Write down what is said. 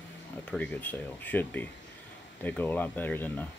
A pretty good sale. Should be. They go a lot better than the